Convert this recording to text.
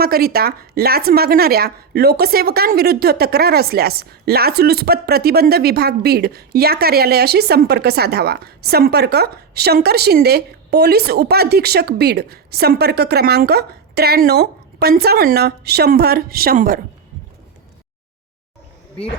करिता लाच मागणाऱ्या लोकसेवकांविरुद्ध तक्रार असल्यास लाचलुचपत प्रतिबंध विभाग बीड या कार्यालयाशी संपर्क साधावा. संपर्क शंकर शिंदे, पोलीस उपाधीक्षक बीड. संपर्क क्रमांक 9355100100. बीड.